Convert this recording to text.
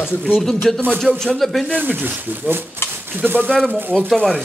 Durdum dedim acaba uçanla benden mi düştü? Gidip bakalım olta var.